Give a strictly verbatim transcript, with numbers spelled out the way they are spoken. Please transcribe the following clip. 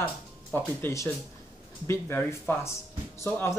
Palpitation, beat very fast. So after.